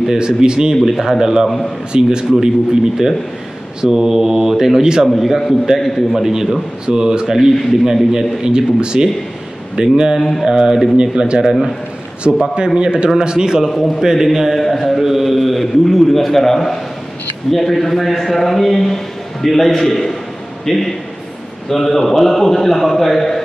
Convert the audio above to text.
Kita servis ni boleh tahan dalam sehingga 10,000 km. So teknologi sama juga, Cooltech itu memang dia tu. So sekali dengan dia punya enjin pembersih dengan dia punya kelancaran lah. So pakai minyak Petronas ni, kalau compare dengan antara dulu dengan sekarang, minyak Petronas yang sekarang ni dia lain sikit. Okay. So anda tahu, walaupun katalah pakai